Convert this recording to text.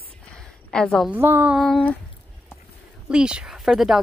As a long leash for the dog.